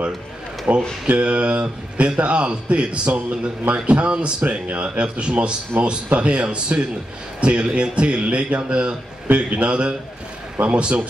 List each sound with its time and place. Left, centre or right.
0.7 s speech: right
1.1 s a man's voice: right